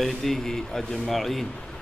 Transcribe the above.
بيته أجمعين.